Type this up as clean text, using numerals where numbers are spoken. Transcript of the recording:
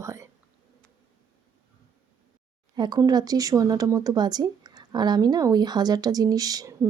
হয়। এখন রাত্রি 9:15 মতো বাজে, আর আমি না ওই হাজারটা জিনিস।